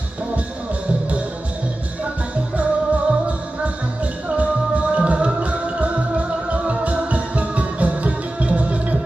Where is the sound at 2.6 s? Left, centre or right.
Right.